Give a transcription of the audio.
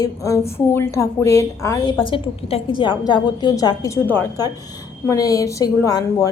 ফুল ঠাকুরের, আর এই পাশে টুকিটাকি যাবতীয় যা কিছু দরকার মানে সেগুলো আনবো।